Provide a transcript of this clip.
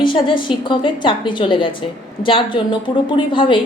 20,000 শিক্ষকের চাকরি চলে গেছে, যার জন্য পুরোপুরিভাবেই।